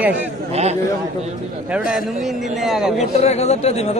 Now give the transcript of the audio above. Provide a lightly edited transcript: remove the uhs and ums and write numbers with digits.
1000 টাকা।